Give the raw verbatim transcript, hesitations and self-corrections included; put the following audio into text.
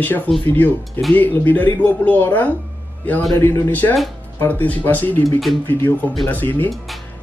Full Video. Jadi lebih dari dua puluh orang yang ada di Indonesia partisipasi di bikin video kompilasi ini.